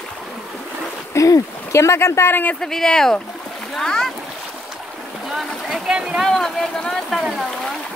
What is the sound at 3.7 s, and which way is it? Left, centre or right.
Splash, centre.